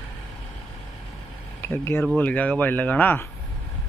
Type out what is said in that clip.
क्या गियर भूल गया भाई लगाना।